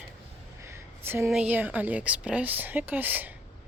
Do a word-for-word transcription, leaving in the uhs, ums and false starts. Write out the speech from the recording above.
Це не є AliExpress якась.